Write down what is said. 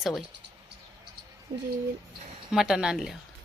सवय. जेवेल. मटण आणलं.